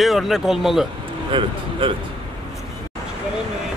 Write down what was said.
Örnek olmalı. Evet, evet.